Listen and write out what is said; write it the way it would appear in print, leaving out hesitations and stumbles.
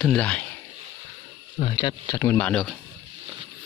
Thân dài. Chặt nguyên bản được.